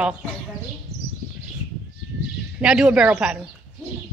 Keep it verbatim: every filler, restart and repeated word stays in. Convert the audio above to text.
Okay, ready? Now do a barrel pattern.